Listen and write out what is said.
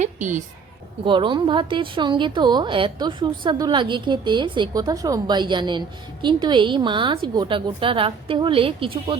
Piece. গরম ভাতের সঙ্গে তো এত সুস্বাদু লাগে খেতে, সে কথা সবাই জানেন। কিন্তু এই মাছ গোটা গোটা রাখতে হলে কিছু।